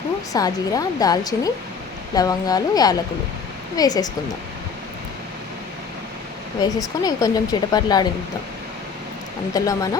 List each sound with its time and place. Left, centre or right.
0.3 s speech: centre
6.6 s speech: centre
9.6 s speech: centre